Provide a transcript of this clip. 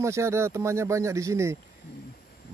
Masih ada temannya banyak di sini.